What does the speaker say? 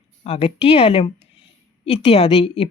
അകറ്റിയാലും ഇത്യാദി.